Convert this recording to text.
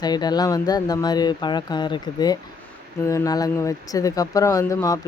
சைடெல்லாம் வந்து அந்த மாதிரி பழக்கம் இருக்குது. நலங்கு வச்சதுக்கப்புறம் வந்து மாப்பிள்ளை.